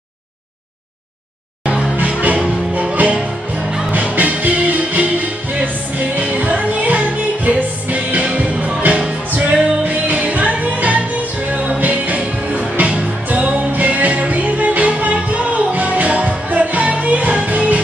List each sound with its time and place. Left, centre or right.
2.0 s music: right